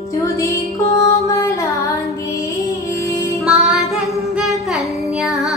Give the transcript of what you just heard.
துதி கோமலாங்கி. மாதங்க கன்யா.